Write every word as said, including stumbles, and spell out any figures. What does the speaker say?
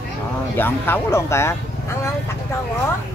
Ờ, dọn khấu luôn kìa. Ăn không tặng cho ngõ.